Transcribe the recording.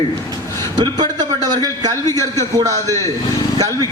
பிற்படுத்தப்பட்டவர்கள் கல்வி கற்க கூடாது, கல்வி.